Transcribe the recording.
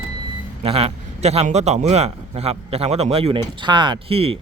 นะฮะจะทำก็ต่อเมื่อนะครับ จะทำก็ต่อเมื่ออยู่ในท่าที่